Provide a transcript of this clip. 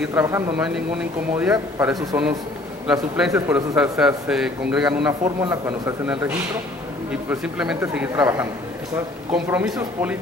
Trabajando, no hay ninguna incomodidad, para eso son las suplencias, por eso se congregan una fórmula cuando se hacen el registro y pues simplemente seguir trabajando. Compromisos políticos.